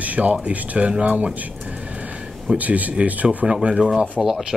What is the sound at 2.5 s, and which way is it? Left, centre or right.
Speech, right.